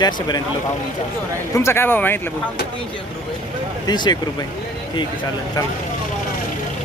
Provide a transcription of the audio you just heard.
400पर्यंत लोक. तुमचा काय भाव मागितला भाऊ? 301 रुपये. ठीक आहे, चालेल चालेल.